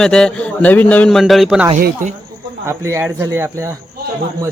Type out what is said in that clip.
माहिती आहे, नवीन नवीन मंडळी पण आहे इथे आपली ॲड झाली आपल्या ग्रुपमध्ये.